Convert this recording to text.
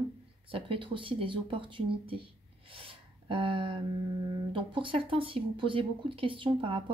Ça peut être aussi des opportunités. Donc pour certains, si vous posez beaucoup de questions par rapport